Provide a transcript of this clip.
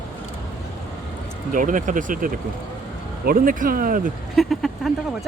이제 어른의 카드 쓸 때 됐군. 어른의 카드. 한다가 보자.